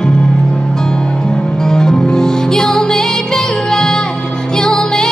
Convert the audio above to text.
You may be right, you may.